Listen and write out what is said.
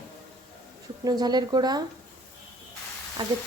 শুকনো ঝালের গুঁড়া, আগে।